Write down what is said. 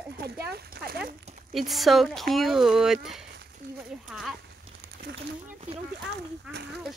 Head down, hat down. It's so cute. You want your hat? Keep my hands so you don't get owie.